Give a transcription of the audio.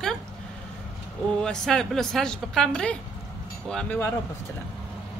و سر بلو سرج بقمره و امی ورا بفتلن.